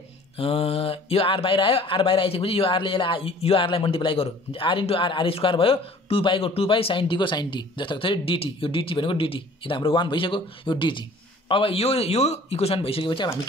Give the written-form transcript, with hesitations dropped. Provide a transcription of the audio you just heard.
यो are बाहिर आयो, are बाहिर आइसकेपछि यो आरले यसलाई, यो आरलाई मल्टिप्लाई गरौँ, R into R R square भयो, टु पाईको to pie, sign टीको साइन टी जस्तो थियो डिटी। यो डिटी भनेको डिटी, यो त हाम्रो वान भइसक्यो, यो डिटी। अब यो इक्वेसन भइसकेपछि अब हामी।